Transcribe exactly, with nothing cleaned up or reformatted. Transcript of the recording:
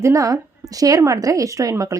ಇದನ್ನು ಶೇರ್ ಮಾಡಿದ್ರೆ ಎಷ್ಟೋ ಹೆಣ್ಮಕ್ಳಿಗೆ.